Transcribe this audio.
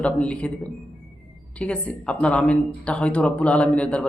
আপনি লিখে দিবেন, ঠিক আছে? আপনার আমিনটা হয়তো রাব্বুল আলামিনের দরবারে।